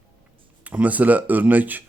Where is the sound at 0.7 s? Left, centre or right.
Right.